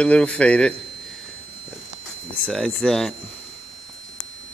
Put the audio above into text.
A little faded. But besides that.